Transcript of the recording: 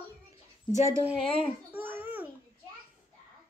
Jado hair.